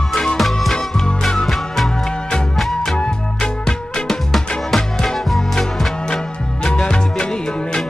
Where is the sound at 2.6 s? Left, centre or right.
Centre.